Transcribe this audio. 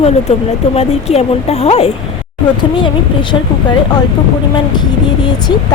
বলো তোমরা, তোমাদের কি এমনটা হয়? প্রথমেই আমি প্রেশার কুকারে অল্প পরিমাণ ঘি দিয়ে দিয়েছি।